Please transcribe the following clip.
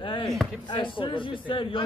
Hey, as soon as you said yo.